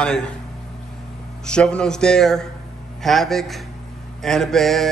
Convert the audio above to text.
Shovelnose Dare, Havoc, Annabelle.